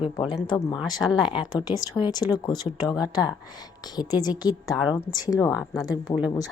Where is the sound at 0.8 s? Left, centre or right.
Centre.